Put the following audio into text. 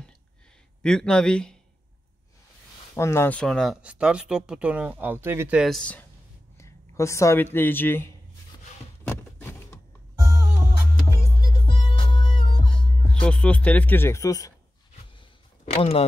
Büyük navi. Ondan sonra start stop butonu, 6 vites, hız sabitleyici. Sus sus, telif girecek, sus. Ondan